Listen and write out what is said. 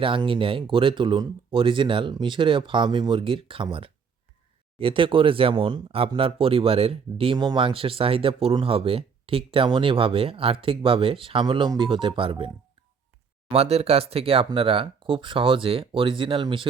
আঙ্গিনায় গড়ে তুলুন অরিজিনাল মিশরীয় ফাওমি মুরগির খামার। এতে করে যেমন আপনার পরিবারের ডিম ও মাংসের চাহিদা পূরণ হবে, ঠিক তেমনইভাবে আর্থিকভাবে স্বাবলম্বী হতে পারবেন। আমাদের কাছ থেকে আপনারা খুব সহজে অরিজিনাল মিশরীয়।